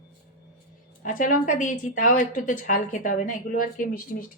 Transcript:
কাঁচা লঙ্কা দিয়েছি, তাও একটু তো ঝাল খেতে হবে না, এগুলো আর কি মিষ্টি মিষ্টি।